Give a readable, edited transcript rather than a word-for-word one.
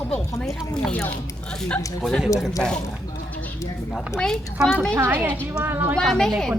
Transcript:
เขาบอกเขาไม่ได้ท่องคนเดียว ควรจะเห็นอะไรแปลกๆนะ ดูนัด ไม่ คำสุดท้ายไงที่ว่าเล่าให้ ว่า ฟัง ไม่เห็น ในคน